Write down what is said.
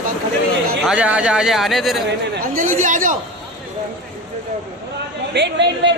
आजा आजा आजा, आने दे रे। अंजलि जी आ जाओ। Wait wait wait.